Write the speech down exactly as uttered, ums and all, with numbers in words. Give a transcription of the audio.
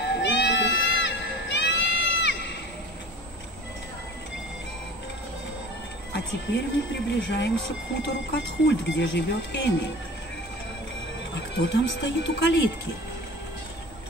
А теперь мы приближаемся к хутору Катхульт, где живет Эмиль. А кто там стоит у калитки?